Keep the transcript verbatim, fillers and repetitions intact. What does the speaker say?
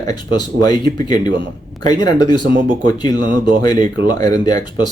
Express വൈകിപ്പിക്കേണ്ടി വന്നു. കഴിഞ്ഞ രണ്ട് ദിവസം മുമ്പ് കൊച്ചിയിൽ നിന്ന് ദോഹയിലേക്കുള്ള air India express.